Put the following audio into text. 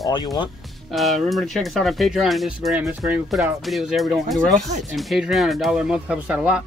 All you want. Remember to check us out on Patreon and Instagram. Instagram, we put out videos there we don't anywhere else. And Patreon, $1 a month helps us out a lot.